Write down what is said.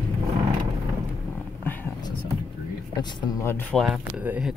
That sounded great. That's the mud flap that hits.